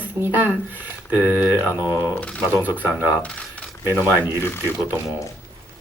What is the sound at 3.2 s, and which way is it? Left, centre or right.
Coin, centre.